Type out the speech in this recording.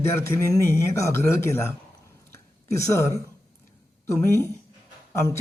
विद्यार्थिनींनी एक आग्रह केला की सर, तुम्ही आमच्या.